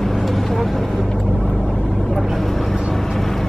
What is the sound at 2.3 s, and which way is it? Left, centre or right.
Vehicle, centre.